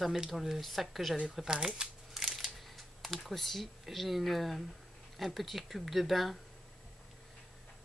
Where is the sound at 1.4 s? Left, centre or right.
Centre.